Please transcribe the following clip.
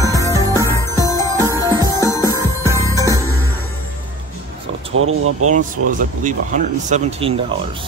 So total bonus was, I believe, $117.